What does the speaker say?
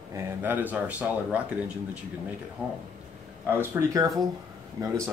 And that is our solid rocket engine that you can make at home. I was pretty careful. Notice